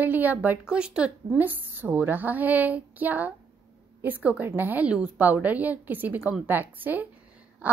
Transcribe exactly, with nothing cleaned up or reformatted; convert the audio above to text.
लिया, बट कुछ तो मिस हो रहा है। क्या इसको करना है लूज पाउडर या किसी भी कॉम्पैक्ट से।